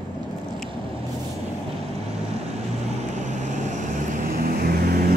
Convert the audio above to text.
(no speech)